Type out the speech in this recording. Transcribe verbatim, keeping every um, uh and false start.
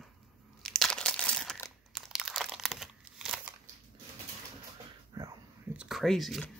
Wow, it's crazy.